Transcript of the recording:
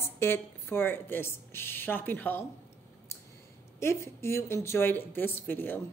That's it for this shopping haul. If you enjoyed this video,